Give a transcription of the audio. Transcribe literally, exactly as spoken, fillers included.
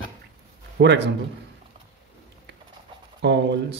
For example, all.